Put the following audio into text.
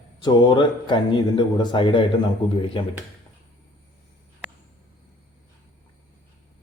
ചോറ്, കഞ്ഞി ഇതിന്റെ കൂടെ സൈഡായിട്ട് നമുക്ക് ഉപയോഗിക്കാൻ പറ്റും.